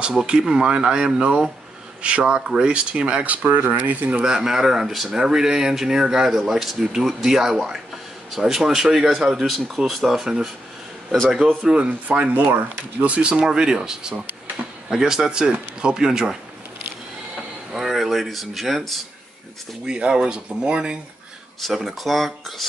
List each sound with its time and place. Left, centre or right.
0.1 s speech: centre
3.4 s speech: right
4.1 s speech: centre
11.6 s speech: right
17.7 s speech: centre
19.9 s speech: centre
21.7 s speech: centre